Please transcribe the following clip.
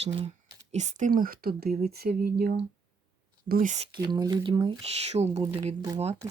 І з тими, хто дивиться відео, близькими людьми, що буде відбуватися.